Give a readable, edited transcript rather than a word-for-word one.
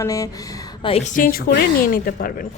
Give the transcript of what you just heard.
Exchange করে নিয়ে নিতে পারবেন।